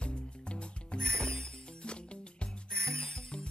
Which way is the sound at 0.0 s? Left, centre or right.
Left.